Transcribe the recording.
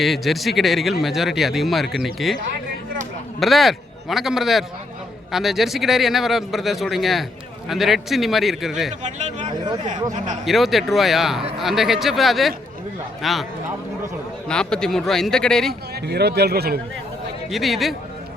Jersey கிடேரிகள் majority அதிகமாக இருக்குது இன்றைக்கி. பிரதர் வணக்கம் பிரதர். அந்த ஜெர்சி கிடேரி என்ன வர பிரதர் சொல்கிறீங்க? அந்த ரெட் சிந்தி மாதிரி இருக்கிறது 28 ரூபாயா? அந்த ஹெச்எஃப் அது 43 ரூபா. இந்த கிடேரி? இது 27 ரூபா சொல்லுது. இது இது?